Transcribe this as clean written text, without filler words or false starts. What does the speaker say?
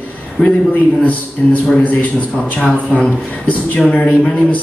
Really believe in this organization. It's called ChildFund. This is Joe Nerney. My name is